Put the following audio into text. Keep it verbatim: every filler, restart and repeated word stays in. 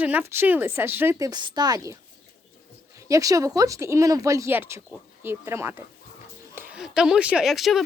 Навчилися жити в стаді. Якщо ви хочете, іменно в вольєрчику їх тримати. Тому що якщо ви